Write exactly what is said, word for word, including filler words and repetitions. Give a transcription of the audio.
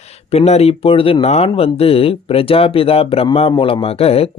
பின்னர் இப்பொழுது நான் வந்து பிரஜாபிதா பிரம்மா மூலமாக.